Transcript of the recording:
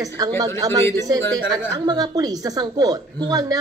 Ang mag-amang Vicente at ang mga pulis sa sangkot. Kung ang